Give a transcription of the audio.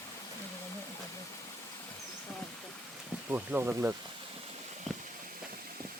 พู้นลงเลิกๆ